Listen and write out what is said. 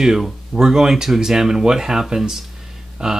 We're going to examine what happens.